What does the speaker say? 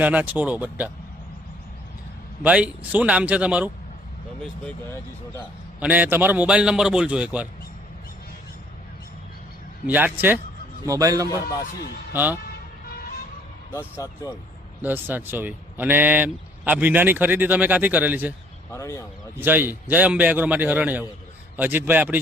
ભીંડાના છોડો બધા. ભાઈ, શું નામ છે તમારું? રમેશભાઈ ગયાજી સોઢા. અને તમારો મોબાઈલ નંબર બોલજો એકવાર, યાદ છે મોબાઈલ નંબર? 82 10724. 10724. અને આ ભીંડાની ખરીદી તમે ક્યાંથી કરેલી છે? હરણિયા. જય જય અંબે એગ્રોમાંથી, હરણિયા. અજીતભાઈ આપણી.